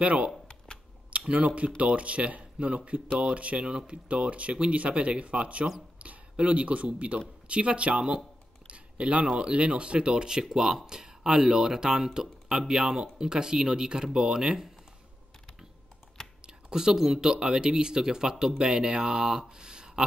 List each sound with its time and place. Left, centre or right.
0.0 s speech: right; by 14.7 s centre
16.4 s a sound: centre
17.2 s speech: centre